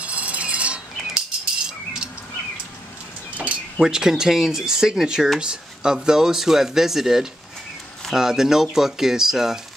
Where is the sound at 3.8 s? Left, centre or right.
Centre.